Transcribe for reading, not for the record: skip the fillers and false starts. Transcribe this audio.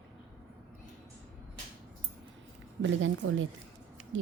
Balikan ko ulit.